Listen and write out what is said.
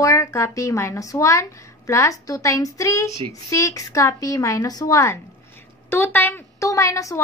4, copy, minus 1, plus 2 times 3, 6. 6, copy, minus 1. 2 times 2 minus 1.